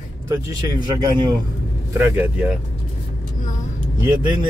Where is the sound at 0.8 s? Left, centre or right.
Centre.